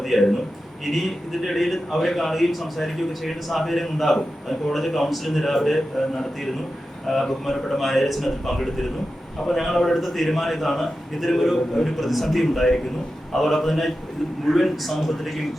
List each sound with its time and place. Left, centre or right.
0.0 s a man's voice: centre